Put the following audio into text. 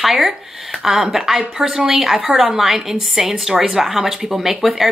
Higher. But I personally, I've heard online insane stories about how much people make with